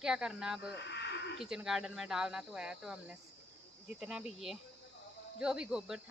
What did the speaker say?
क्या करना, अब किचन गार्डन में डालना तो है, तो हमने जितना भी ये जो भी गोबर था।